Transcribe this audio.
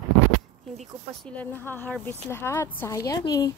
Hindi ko pa sila naha-harvest lahat. Sayang eh.